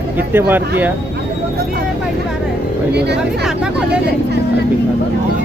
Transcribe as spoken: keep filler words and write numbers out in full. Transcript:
कितने बार किया? पहली बार है. पहली बार. अभी खाता खोले. अभी खाता.